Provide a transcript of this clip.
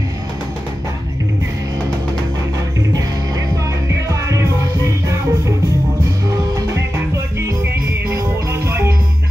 (no speech)